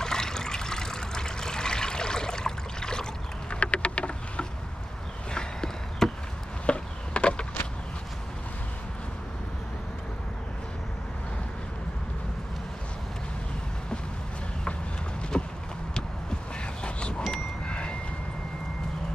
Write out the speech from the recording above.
Small little guy.